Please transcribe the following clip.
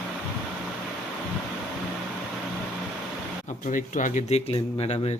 আপনারা একটু আগে দেখলেন ম্যাডামের।